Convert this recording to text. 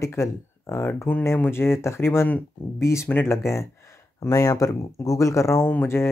Article ढूंढने मुझे तकरीबन 20 मिनट लग गए हैं। मैं यहाँ पर गूगल कर रहा हूँ, मुझे।